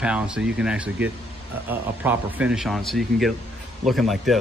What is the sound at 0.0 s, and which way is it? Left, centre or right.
A man's voice, centre.